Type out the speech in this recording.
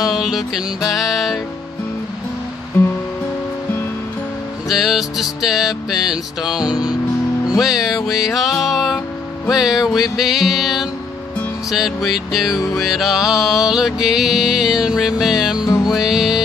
Looking back, just a stepping stone. Where we are, where we been, said we'd do it all again. Remember when?